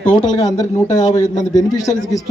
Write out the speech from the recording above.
టోటల్గా అందరికి 155 మంది బెనిఫిషరీస్కి.